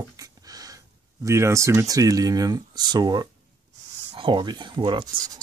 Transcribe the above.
Och vid den symmetrilinjen så har vi vårat